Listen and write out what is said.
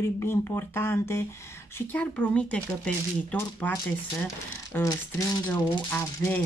Importante și chiar promite că pe viitor poate să strângă o avere.